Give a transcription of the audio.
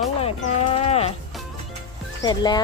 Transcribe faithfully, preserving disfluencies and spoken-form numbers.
องหน่อยค่ะ เสร็จแล้ว